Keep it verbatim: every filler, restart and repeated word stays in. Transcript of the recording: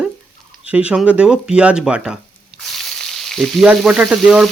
সেই সঙ্গে দেবো পেঁয়াজ বাটা। এই পেঁয়াজ বাটাটা দেওয়ার।